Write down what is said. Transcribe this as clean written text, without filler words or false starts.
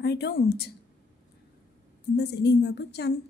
I don't. Chúng ta sẽ điền vào bức tranh.